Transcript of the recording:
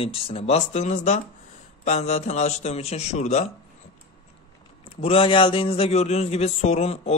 Yöneticisine bastığınızda, ben zaten açtığım için şurada. Buraya geldiğinizde gördüğünüz gibi sorun.